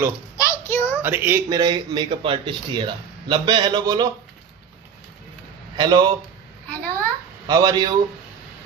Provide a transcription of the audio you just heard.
Thank you. अरे एक मेरा मेकअप आर्टिस्ट ही है रहा। लब्बे हेलो बोलो। Hello. Hello. How are you?